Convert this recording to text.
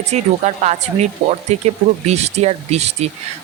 ঢোকার 5 মিনিট পর থেকে পুরো বৃষ্টি আর বৃষ্টি।